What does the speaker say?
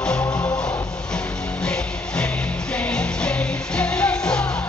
Games, games, games, games, games.